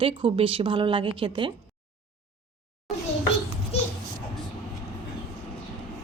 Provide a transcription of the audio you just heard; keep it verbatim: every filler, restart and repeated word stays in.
খুব বেশি ভালো লাগে খেতে।